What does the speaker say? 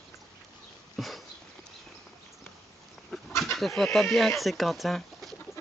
Je te vois pas bien, c'est Quentin.